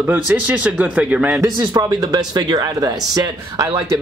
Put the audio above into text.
Boots. It's just a good figure, man. This is probably the best figure out of that set. I liked it.